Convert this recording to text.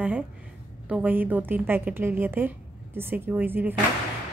है, तो वही 2-3 पैकेट ले लिए थे जिससे कि वो इजीली खाए।